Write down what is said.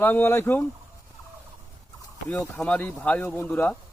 আসসালামু আলাইকুম প্রিয় খামারি ভাই ও বন্ধুরা।